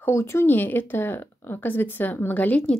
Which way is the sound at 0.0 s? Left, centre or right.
Left.